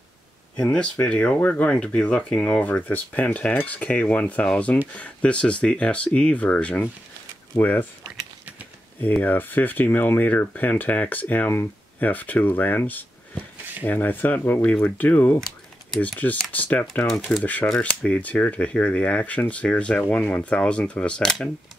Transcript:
In this video, we're going to be looking over this Pentax K1000. This is the SE version with a 50mm Pentax M f2 lens. And I thought what we would do is just step down through the shutter speeds here to hear the action. So here's that 1/1000th of a second.